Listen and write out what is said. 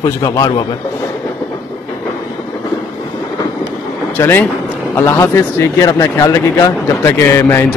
खुशगवार हुआ है। चलें, अल्लाह हाफिज़, टेक केयर, अपना ख्याल रखिएगा जब तक मैं।